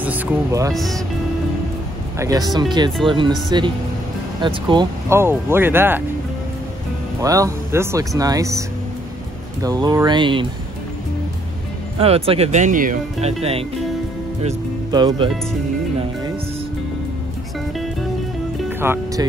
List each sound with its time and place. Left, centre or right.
0.0 s speech: centre
0.7 s speech: centre
2.1 s speech: centre
4.4 s speech: centre
7.2 s speech: centre
12.0 s speech: centre
18.8 s music: centre